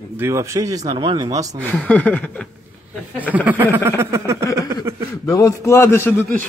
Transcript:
Да и вообще здесь нормальное масло. Да вот вкладыши, ну ты.